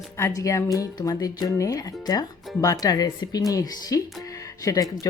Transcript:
আজকে আমি তোমাদের জন্যে একটা বাটার রেসিপি নিয়ে এসেছি। সেটার।